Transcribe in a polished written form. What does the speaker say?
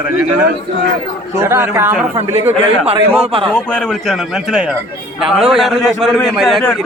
ഞങ്ങള് ഷോപ്പുകാരെ ക്യാമറ ഫ്രണ്ടിലേക്ക് നോക്കിയാ ഈ പറയുന്നത് പറ. ഷോപ്പുകാരെ വിളിച്ചാണ്, മനസ്സിലായോ? ഞങ്ങള് ഷോപ്പുകാരെ വിളിക്കാം, മര്യാദയ്ക്ക്.